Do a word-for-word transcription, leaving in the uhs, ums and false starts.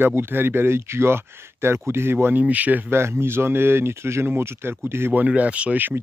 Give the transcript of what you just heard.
قبولتری برای گیاه در کود حیوانی می‌شه و میزان نیتروژن موجود در کود حیوانی رو افزایش می‌ده.